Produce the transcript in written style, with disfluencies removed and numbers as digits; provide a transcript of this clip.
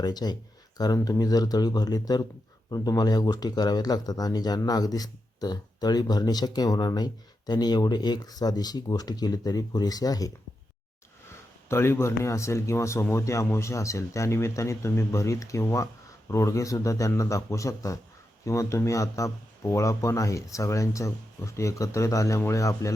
करायची आहे. कारण तुम्ही जर तळी भरली तर पण तुम्हाला ह्या गोष्टी कराव्याच लागतात आणि ज्यांना अगदीच तळी भरणे शक्य होणार नाही त्यांनी एवढे एक साधीशी गोष्ट केली तरी पुरेसे आहे. तळी भरणे असेल किंवा सोमवती अमावस्या असेल त्यानिमित्ताने तुम्ही भरीत किंवा रोडगेसुद्धा त्यांना दाखवू शकता. किंवा तुम्ही आता पोळा पण आहे, सगळ्यांच्या गोष्टी एकत्रित आल्यामुळे आपल्याला.